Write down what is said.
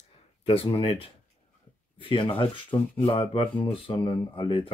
Dass man nicht 4,5 Stunden warten muss, sondern alle